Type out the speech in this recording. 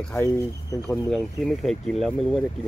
ใครเป็นคนเมืองที่ไม่เคยกินแล้วไม่รู้ว่าจะกิน